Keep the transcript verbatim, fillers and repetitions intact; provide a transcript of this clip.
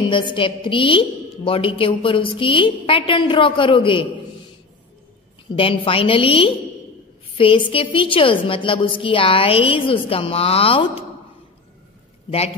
In the step three body के ऊपर उसकी पैटर्न ड्रॉ करोगे। Then finally face के फीचर्स, मतलब उसकी आईज, उसका माउथ, that.